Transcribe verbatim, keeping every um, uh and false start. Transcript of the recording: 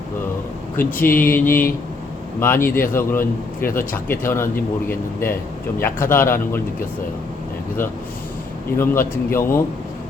그 근친이 많이 돼서 그런 그래서 작게 태어났는지 모르겠는데 좀 약하다라는 걸 느꼈어요. 네, 그래서 이놈 같은 경우.